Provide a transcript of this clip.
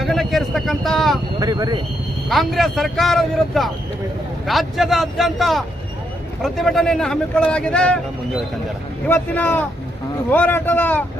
ಗಗನಕ್ಕೇರಿಸ್ತಕ್ಕಂಥ ಕಾಂಗ್ರೆಸ್ ಸರ್ಕಾರದ ವಿರುದ್ಧ ರಾಜ್ಯದಾದ್ಯಂತ ಪ್ರತಿಭಟನೆಯನ್ನು ಹಮ್ಮಿಕೊಳ್ಳಲಾಗಿದೆ. ಇವತ್ತಿನ ಈ ಹೋರಾಟದ.